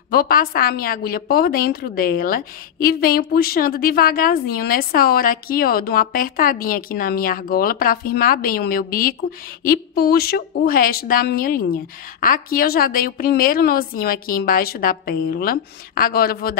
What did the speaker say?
Vou passar a minha agulha por dentro dela e venho puxando devagarzinho. Nessa hora aqui, ó, dou uma apertadinha aqui na minha argola pra firmar bem o meu bico e puxo o resto da minha linha. Aqui eu já dei o primeiro nozinho aqui embaixo da pérola. Agora, eu vou dar